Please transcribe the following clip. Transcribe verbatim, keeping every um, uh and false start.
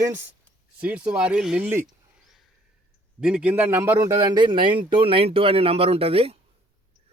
Seeds వారి lily. దీని కింద నంబర్ ఉంటుందండి, nine two nine two అనే నంబర్ ఉంటుంది.